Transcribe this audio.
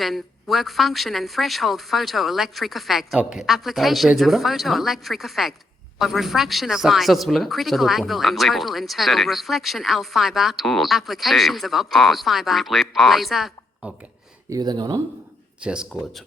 Work function and threshold photoelectric effect. Okay. Third page Applications of కూడా photoelectric effect. Of refraction of light, సక్సెస్ఫుల్గా critical angle and Unlabeled. total internal Settings. Reflection L fiber, Tools. Save. Applications of optical Pause. fiber, Replay. Pause. Laser. Okay, ఈ విధంగా మనం చేసుకోవచ్చు.